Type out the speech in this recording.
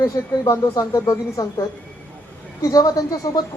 शेतकरी बांधव सांगतात, भगिनी सांगतात की जेव्हा त्यांच्यासोबत.